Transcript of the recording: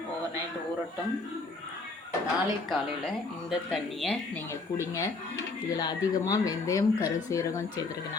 Over night ஊறட்டும். நாளை காலையில் இந்த தண்ணியை நீங்கள் குடிங்க. இதில் அதிகமாக வெந்தயம், கருசீரகம் சேர்த்துருக்கேன்.